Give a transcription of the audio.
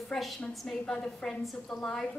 Refreshments made by the Friends of the Library.